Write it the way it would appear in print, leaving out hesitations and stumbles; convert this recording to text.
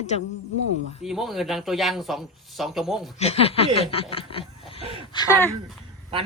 จักโมงวะ 4 โมงเงินดังตัวอย่าง2 ชั่วโมง ปัน